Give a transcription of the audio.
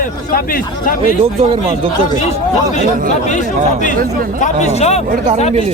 26, 26। ধূপচকের মাছ, ধূপচকের। 26, 26, 26, 2600।